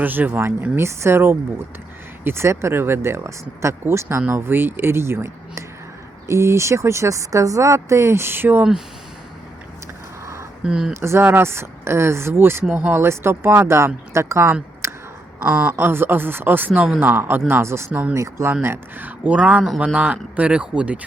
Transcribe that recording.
Проживання, місце роботи. І це переведе вас також на новий рівень. І ще хочу сказати, що зараз з 8 листопада така основна, одна з основних планет Уран, вона переходить.